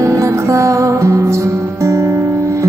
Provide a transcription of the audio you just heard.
The clouds.